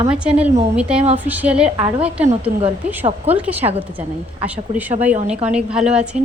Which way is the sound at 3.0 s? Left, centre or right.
Right.